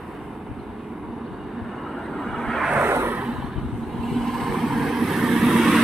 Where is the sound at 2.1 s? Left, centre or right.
Centre.